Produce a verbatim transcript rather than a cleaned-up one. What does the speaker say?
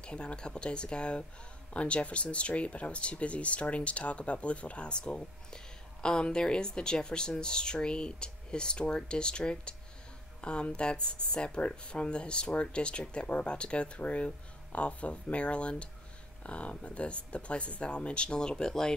Came out a couple days ago on Jefferson Street, but I was too busy starting to talk about Bluefield High School. Um, there is the Jefferson Street Historic District. Um, that's separate from the historic district that we're about to go through off of Maryland, um, the, the places that I'll mention a little bit later.